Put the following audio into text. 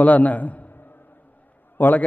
ಮೂಲಾನ ಒಳಗೆ.